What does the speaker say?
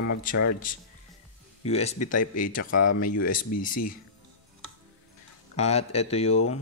Mag-charge. USB Type A tsaka may USB-C. At ito yung